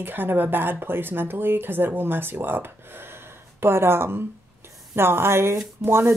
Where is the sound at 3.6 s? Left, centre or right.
Right.